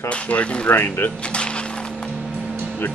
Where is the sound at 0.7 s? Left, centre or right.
Left.